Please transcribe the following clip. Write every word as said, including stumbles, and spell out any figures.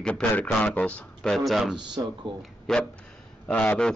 Compared to Chronicles, but um, Chronicles is so cool. Yep. Uh, but.